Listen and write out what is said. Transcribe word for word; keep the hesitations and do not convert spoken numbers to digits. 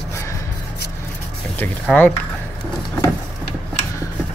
You can take it out.